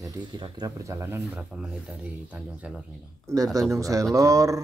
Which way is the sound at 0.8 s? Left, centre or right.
Right.